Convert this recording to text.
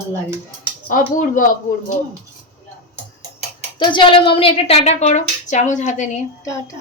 লাগে। অপূর্ব অপূর্ব। তো চলো মামুনি, একটা টাটা করো চামচ হাতে নিয়ে। টাটা।